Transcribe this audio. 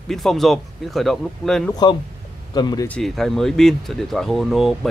Pin phồng rộp, pin khởi động lúc lên lúc không. Cần một địa chỉ thay mới pin cho điện thoại Hono.